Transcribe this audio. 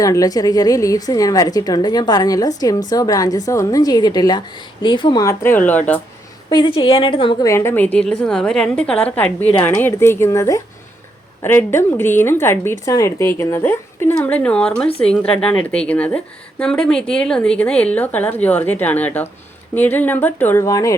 കണ്ടല്ലോ, ചെറിയ ചെറിയ ലീവ്സ് ഞാൻ വരച്ചിട്ടുണ്ട്. ഞാൻ പറഞ്ഞല്ലോ സ്റ്റെംസോ ബ്രാഞ്ചസോ ഒന്നും ചെയ്തിട്ടില്ല, ലീഫ് മാത്രമേ ഉള്ളൂ കേട്ടോ. അപ്പോൾ ഇത് ചെയ്യാനായിട്ട് നമുക്ക് വേണ്ട മെറ്റീരിയൽസ് എന്ന് പറയുമ്പോൾ രണ്ട് കളർ കട്ട് ബീഡാണ് എടുത്തേക്കുന്നത്. റെഡും ഗ്രീനും കട്ട് ബീഡ്സാണ് എടുത്തേക്കുന്നത്. പിന്നെ നമ്മുടെ നോർമൽ സ്വിങ് ത്രെഡാണ് എടുത്തേക്കുന്നത്. നമ്മുടെ മെറ്റീരിയൽ വന്നിരിക്കുന്നത് yellow colour georgette ആണ് കേട്ടോ. നീഡിൽ നമ്പർ 12 ആണ്.